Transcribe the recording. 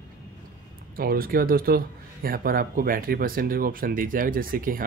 और उसके बाद दोस्तों यहाँ पर आपको बैटरी परसेंटेज का ऑप्शन दी जाएगा, जैसे कि।